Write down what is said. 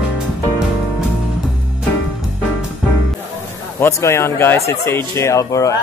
What's going on, guys? It's AJ Alburo.